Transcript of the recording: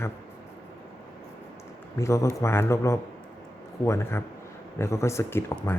ครับ มีก็ค่อยคว้านรอบๆขั้วนะครับ แล้วก็ค่อยสะกิดออกมา